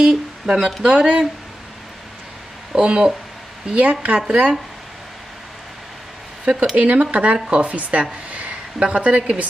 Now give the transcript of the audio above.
به مقدار یک قطره، فکر اینم قدر کافی است، به خاطر که.